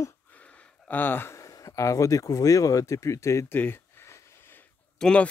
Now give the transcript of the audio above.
à redécouvrir ton offre.